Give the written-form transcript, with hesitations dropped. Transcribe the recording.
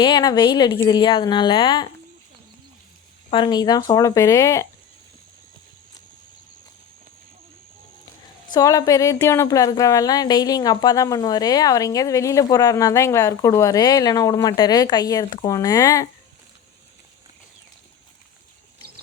ஏன்னா வெயில் அடிக்குது இல்லையா, அதனால. பாருங்கள், இதுதான் சோளப்பேர். சோளப்பேர் தீவனப்புல இருக்கிற வேலைலாம் டெய்லி எங்கள் அப்பா தான் பண்ணுவார். அவர் எங்கேயாவது வெளியில் போகிறாருனா தான் எங்களை அறுக்க விடுவார், இல்லைன்னா விடமாட்டார், கையை அறுத்துக்கோன்னு.